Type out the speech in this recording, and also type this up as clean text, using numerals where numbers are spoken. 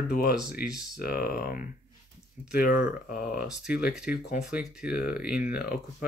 Was is there still active conflict in occupied